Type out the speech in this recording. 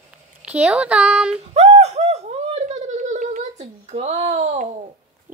Kill them. Let's go.